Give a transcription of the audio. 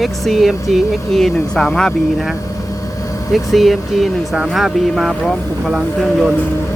XCMG XE 135B นะฮะ XCMG 135B มาพร้อมขุมพลังเครื่องยนต์